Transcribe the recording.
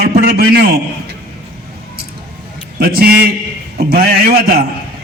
Corporator બન્યો પછી ભાઈ આવ્યા હતા.